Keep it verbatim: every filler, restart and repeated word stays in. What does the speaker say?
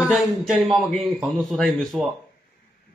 我叫你叫你妈妈给你房东说，她也没说。